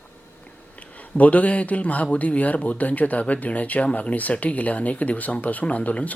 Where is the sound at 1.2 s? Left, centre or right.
Left.